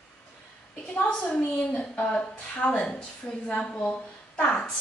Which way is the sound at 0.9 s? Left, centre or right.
Left.